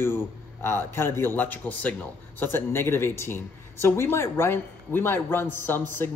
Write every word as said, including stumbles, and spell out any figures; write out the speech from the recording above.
Uh, kind of the electrical signal. So that's at negative eighteen. So we might run, we might run some signal.